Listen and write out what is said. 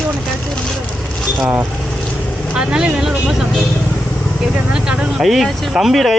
ஒன்று கிடைச்சது ரொம்ப சந்தோஷம். அதனால இதெல்லாம் ரொம்ப சந்தோஷம். எப்படி இருந்தாலும் கடவுள் ஐ தம்பியோட.